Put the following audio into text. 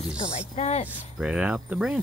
Just go like that. Spread out the branches.